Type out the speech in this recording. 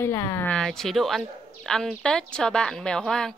Đây là chế độ ăn Tết cho bạn mèo hoang.